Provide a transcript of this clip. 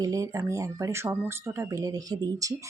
আমি একবারে সমস্তটা বেলে রেখে দিয়েছি।